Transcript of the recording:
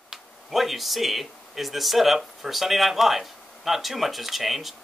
What you see is the setup for Sunday Night Live. Not too much has changed.